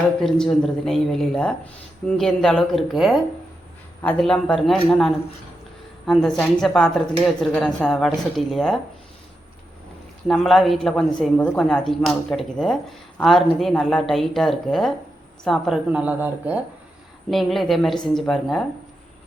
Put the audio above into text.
பிரிஞ்சு வந்துடுது நெய் வெளியில். இங்கே இந்த அளவுக்கு இருக்குது. அது இல்லாமல் பாருங்கள், இன்னும் நான் அந்த செஞ்ச பாத்திரத்துலேயே வச்சுருக்கிறேன், வடை சட்டிலேயே. நம்மளாக வீட்டில் கொஞ்சம் செய்யும்போது கொஞ்சம் அதிகமாக கிடைக்கிது. ஆறுனதே நல்லா டைட்டாக இருக்குது, சாப்பிட்றதுக்கு நல்லா தான் இருக்குது. நீங்களும் இதே மாதிரி செஞ்சு பாருங்கள்.